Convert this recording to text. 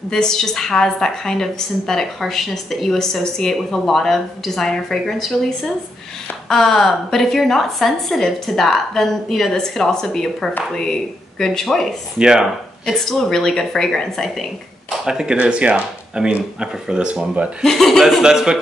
This just has that kind of synthetic harshness that you associate with a lot of designer fragrance releases. But if you're not sensitive to that, then, you know, this could also be a perfectly good choice. Yeah. It's still a really good fragrance, I think. I think it is, yeah. I mean, I prefer this one, but let's quickly